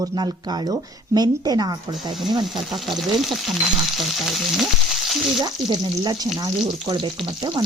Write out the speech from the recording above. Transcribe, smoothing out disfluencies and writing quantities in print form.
3-4 ಕಾಳು ಮೆಂತೆನ ಹಾಕ್ಕೊಳ್ತಾ ಇದ್ದೀನಿ. ಒಂದು ಸ್ವಲ್ಪ ಕರಿಬೇವಿನ ಸೊಪ್ಪನ್ನು ಹಾಕ್ಕೊಳ್ತಾ ಇದ್ದೀನಿ. ಈಗ ಇದನ್ನೆಲ್ಲ ಚೆನ್ನಾಗಿ ಹುರ್ಕೊಳ್ಬೇಕು. ಮತ್ತು ಒಂದು